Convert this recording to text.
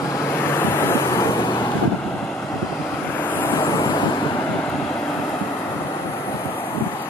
(no speech)